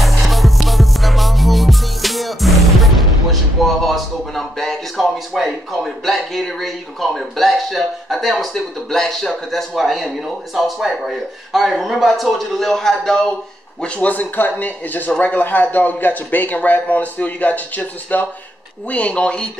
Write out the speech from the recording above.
Mother, my whole team here. It's your boy Hardscope and I'm back. Just call me Swag. You can call me the Black Gatorade. You can call me the Black Chef. I think I'm gonna stick with the Black Chef because that's who I am, you know? It's all swag right here. All right, remember I told you the little hot dog, which wasn't cutting it. It's just a regular hot dog. You got your bacon wrap on it still. You got your chips and stuff. We ain't gonna eat